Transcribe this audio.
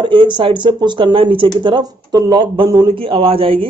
एक साइड से पुश करना है नीचे की तरफ, तो लॉक बंद होने की आवाज आएगी।